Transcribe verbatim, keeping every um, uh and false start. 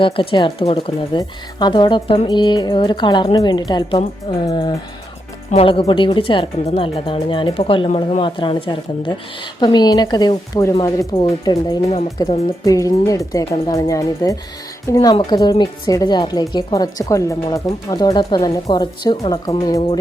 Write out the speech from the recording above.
ഒക്കെ ചേർത്ത് കൊടുക്കുന്നത്. അതോടൊപ്പം ഈ ഒരു കളറിന് വേണ്ടിയിട്ട് അല്പം മുളക് പൊടി കൂടി ചേർക്കുന്നത് നല്ലതാണ്. ഞാനിപ്പോൾ കൊല്ലമുളക് മാത്രമാണ് ചേർക്കുന്നത്. ഇപ്പോൾ മീനൊക്കെ ദേ ഉപ്പ് ഒരുമാതിരി പോയിട്ടുണ്ട്. ഇനി നമുക്കിതൊന്ന് പിഴിഞ്ഞെടുത്തേക്കുന്നതാണ് ഞാനിത്. ഇനി നമുക്കിതൊരു മിക്സിയുടെ ജാറിലേക്ക് കുറച്ച് കൊല്ലമുളകും അതോടൊപ്പം തന്നെ കുറച്ച് ഉണക്കമീനും കൂടി.